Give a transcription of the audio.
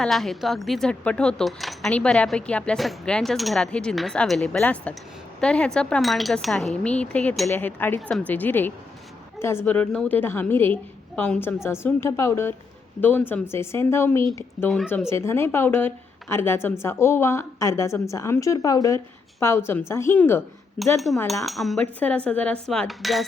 आहे तो अगदी झटपट होतो आणि बऱ्यापैकी आपल्या सगळ्यांच्याच घरात हे जिन्नस अवेलेबल असतात. तर ह्याचं प्रमाण कसं आहे, मी इथे घेतलेले आहेत 2.5 चमचे जिरे, त्याचबरोबर 9 ते 10 मिरे, 0.75 चमचा सुंठ पावडर, 2 चमचे सेंधव मीठ, 2 चमचे धने पावडर, अर्धा चमचा ओवा, अर्धा चमचा आमचूर पावडर, पाव चमचा हिंग. जर तुम्हाला आंबटसर असा जरा स्वाद जास्त